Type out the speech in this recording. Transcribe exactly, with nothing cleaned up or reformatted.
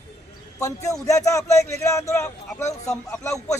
पंच उद्याचा आपला एक वेगळा आंदोलन, आपला सं- आपला उपोषण.